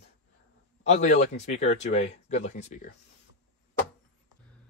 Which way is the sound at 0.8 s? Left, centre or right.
Left.